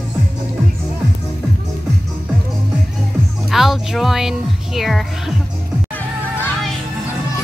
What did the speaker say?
I'll join here.